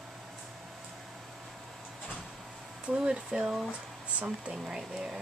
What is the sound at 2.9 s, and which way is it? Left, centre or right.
Speech, centre.